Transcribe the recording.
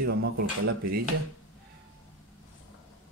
Y vamos a colocar la perilla.